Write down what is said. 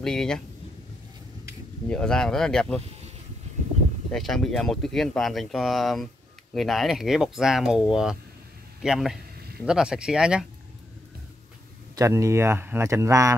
Ly đi nhá. Nhựa da rất là đẹp luôn. Đây, trang bị một túi khí an toàn dành cho người lái này, ghế bọc da màu kem này, rất là sạch sẽ nhá. Trần thì là trần da.